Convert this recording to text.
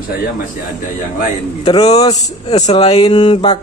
Saya masih ada yang lain gitu. Terus selain